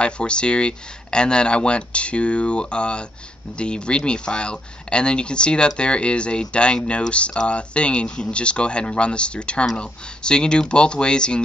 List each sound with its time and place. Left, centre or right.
0.0 s speech: left